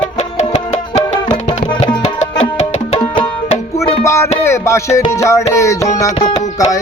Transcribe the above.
পুকুর পাড়ে বাঁশের ঝাড়ে জোনাক পোকায়।